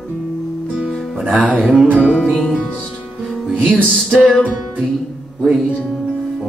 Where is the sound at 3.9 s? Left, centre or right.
Centre.